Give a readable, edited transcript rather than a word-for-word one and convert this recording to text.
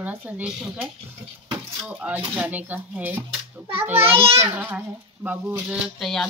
थोड़ा सा लेट हो गए, तो आज जाने का है, तो तैयारी चल रहा है। बाबू वगैरह तैयार।